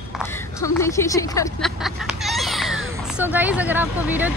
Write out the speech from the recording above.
हमने ये करना है। सो गाइस अगर आपको वीडियो।